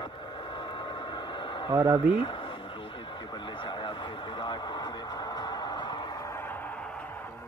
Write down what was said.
और अभी रोहित के बल्ले से आया, फिर विराट उतरे।